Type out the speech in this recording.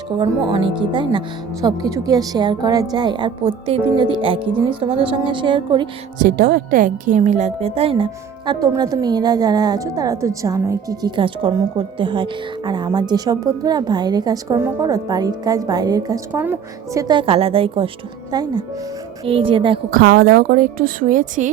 কর্ম অনেকই, তাই না? সব কিছু কি আর শেয়ার করা যায়? আর প্রত্যেক দিন যদি একই জিনিস তোমাদের সঙ্গে শেয়ার করি, সেটাও একটা একঘেয়েমি লাগবে, তাই না? আর তোমরা তো মেয়েরা যারা আছো তারা তো জানোই কী কী কাজকর্ম করতে হয়। আর আমার যেসব বন্ধুরা বাইরে কাজকর্ম করো, বাড়ির কাজ বাইরের কাজকর্ম, সে তো এক আলাদাই কষ্ট, তাই না? এই যে দেখো, খাওয়া দাওয়া করে একটু শুয়েছি।